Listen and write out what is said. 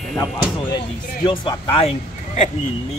La paso delicioso acá en